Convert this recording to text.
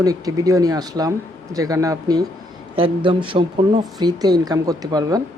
একটি ভিডিও নিয়ে আসলাম যেখানে আপনি একদম সম্পূর্ণ ফ্রিতে ইনকাম করতে পারবেন।